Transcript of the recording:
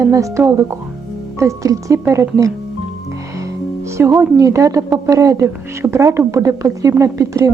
На столику та стільці перед ним. Сьогодні тато попередив, що брату буде потрібна підтримка.